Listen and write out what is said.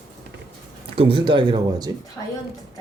그 무슨 딸기라고 하지? 자이언트.